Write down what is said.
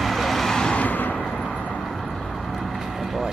Oh boy.